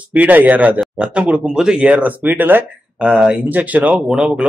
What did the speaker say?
Speedo ஏறாது. ரத்தம் கொடுக்கும்போது ஏறுற ஸ்பீடுல இன்ஜெக்ஷனோ உணவுகளோ.